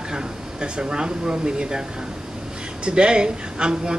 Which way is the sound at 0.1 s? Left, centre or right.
Centre.